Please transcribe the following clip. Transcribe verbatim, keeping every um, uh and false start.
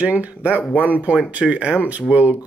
That one point two amps will